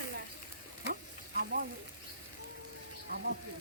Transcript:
เอาบ่ เอาบ่